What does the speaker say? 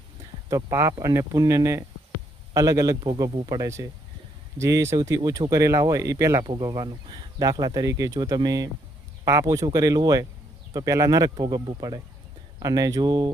તો પાપ અને પુણ્યને અલગ અલગ ભોગવવું પડે છે. જે સૌથી ઓછું કરેલા હોય એ પહેલાં ભોગવવાનું. દાખલા તરીકે જો તમે પાપ ઓછું કરેલું હોય તો પહેલાં નરક ભોગવવું પડે, અને જો